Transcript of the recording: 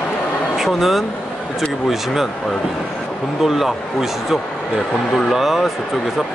표는 이쪽에 보이시면 여기 곤돌라 보이시죠? 네, 곤돌라 저쪽에서.